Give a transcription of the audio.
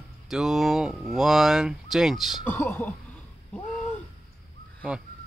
Two, one, change. Come on.